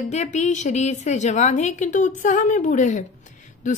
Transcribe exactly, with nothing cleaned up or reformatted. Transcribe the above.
यद्यपि शरीर से जवान है, किंतु उत्साह में बूढ़े हैं।